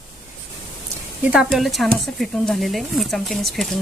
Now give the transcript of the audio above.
इथं आपल्याला छान असं फेटून झालेलं आहे. मी चमच्यानेच फेटून.